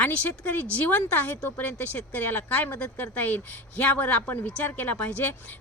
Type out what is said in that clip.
आणि शेतकरी जिवंत आहे तोपर्यंत शेतकऱ्याला काय मदत करता येईल ह्यावर आपण विचार केला पाहिजे.